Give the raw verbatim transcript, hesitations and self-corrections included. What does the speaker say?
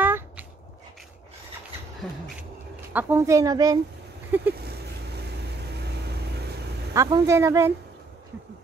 阿公在那边，阿公在那边。